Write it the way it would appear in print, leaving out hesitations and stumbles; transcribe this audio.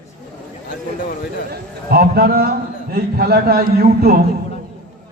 আপনারা এই খেলাটা ইউটিউব।